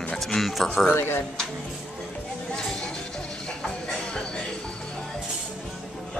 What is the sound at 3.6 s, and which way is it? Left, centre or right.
Music, centre.